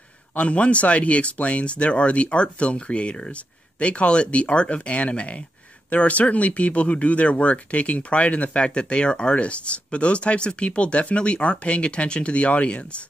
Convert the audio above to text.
On one side, he explains, there are the art film creators. They call it the art of anime. There are certainly people who do their work taking pride in the fact that they are artists, but those types of people definitely aren't paying attention to the audience.